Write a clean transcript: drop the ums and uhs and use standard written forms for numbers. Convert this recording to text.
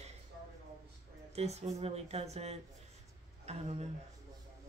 This one really doesn't. I don't know.